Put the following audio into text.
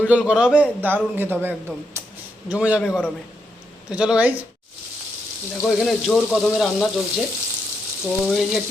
ঝোল করা হবে, দারুণ খেতে হবে, একদম জমে যাবে গরমে। তো চলো গাইজ, দেখো এখানে জোর কদমে রান্না চলছে। তো এই যে।